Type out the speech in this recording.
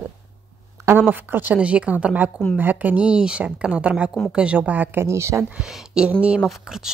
أنا ما فكرتش، أنا جاية كنهضر معكم هكا نيشان، كنهضر معكم وكنجاوبها هكا نيشان، يعني ما فكرتش.